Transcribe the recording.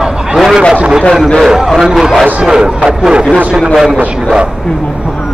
구원을 받지 못하였는데 하나님의 말씀을 받고 믿을 수 있는가 하는 것입니다.